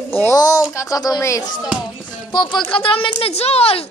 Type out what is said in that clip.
O, 14. Po, 14 me 6.